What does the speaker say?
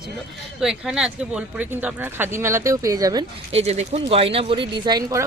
তো এখানে আজকে বোলপুরে কিন্তু আপনারা খাদি মেলাতেও পেয়ে যাবেন। এই যে দেখুন গয়না বড়ি ডিজাইন করা।